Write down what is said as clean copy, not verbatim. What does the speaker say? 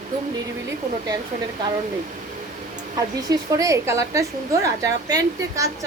একদম নিরিবিলি, কোনো টেনশনের কারণ নেই। আর বিশেষ করে এই কালারটা সুন্দর। আর যারা প্যান্টে কাজ